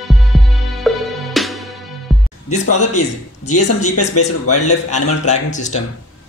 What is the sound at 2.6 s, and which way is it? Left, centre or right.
Speech, left.